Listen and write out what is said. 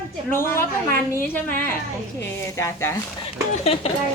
รู้ว่าประมาณนี้ใช่ไหมโอเคจ้าจ้า